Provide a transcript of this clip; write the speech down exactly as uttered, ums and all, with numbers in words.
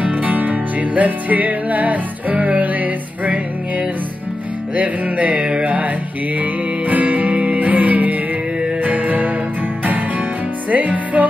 She left here last early spring, is living there, I hear. Safe.